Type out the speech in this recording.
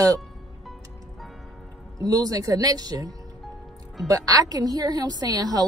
Up losing connection. But I can hear him saying hello.